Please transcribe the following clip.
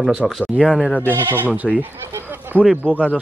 सक्छ। यहाँनिर देख्न सक्नुहुन्छ यी पुरै बोका।